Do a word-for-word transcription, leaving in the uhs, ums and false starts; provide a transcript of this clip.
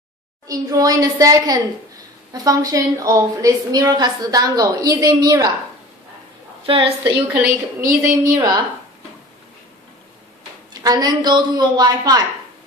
Enjoy the second function of this Miracast dongle, Easy Mirror. First, you click Easy Mirror and then go to your Wi-Fi.